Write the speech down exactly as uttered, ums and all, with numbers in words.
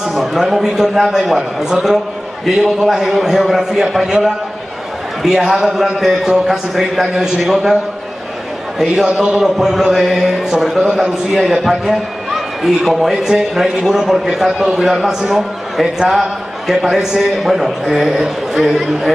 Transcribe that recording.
No hemos visto nada igual. Nosotros, yo llevo toda la geografía española viajada durante estos casi treinta años de chirigota. He ido a todos los pueblos de, sobre todo Andalucía y de España, y como este no hay ninguno porque está todo cuidado al máximo. Está que parece, bueno, eh, eh,